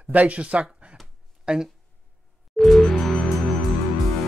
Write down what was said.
They should sack and.